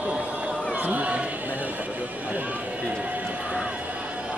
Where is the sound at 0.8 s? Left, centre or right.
Right.